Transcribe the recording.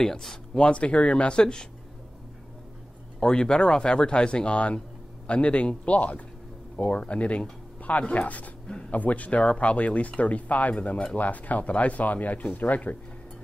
Audience wants to hear your message, or are you better off advertising on a knitting blog or a knitting podcast, of which there are probably at least 35 of them at last count that I saw in the iTunes directory.